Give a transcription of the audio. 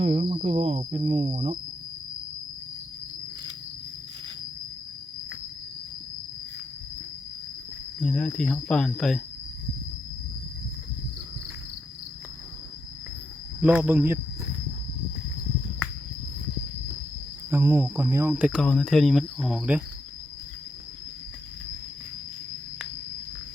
มันคือบ่ออกเป็นหมู่เนาะ นี่แหละที่เฮาป่านไป รอเบิ่งเห็ดละโงกก่อนพี่น้อง แต่เก่านะแถวนี้มันออกเด้